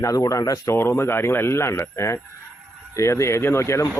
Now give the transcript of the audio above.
പിന്നെ അതുകൂടാണ്ട് store room കാര്യങ്ങളെല്ലാം ഉണ്ട്. ഏത് ഏരിയ നോക്കിയാലും.